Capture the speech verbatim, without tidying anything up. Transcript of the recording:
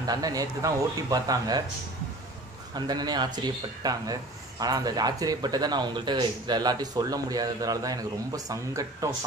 அந்த அண்ணன் நேற்று தான் ஓட்டி பார்த்தாங்க. அந்த அண்ணனே ஆச்சரியப்பட்டாங்க. ஆனால் அந்த ஆச்சரியப்பட்டதை நான் உங்கள்கிட்ட எல்லார்ட்டையும் சொல்ல முடியாததுனால தான் எனக்கு ரொம்ப சங்கட்டம்.